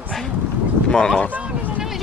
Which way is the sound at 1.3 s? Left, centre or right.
Right.